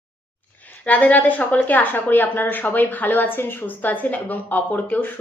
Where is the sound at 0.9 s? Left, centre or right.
Left.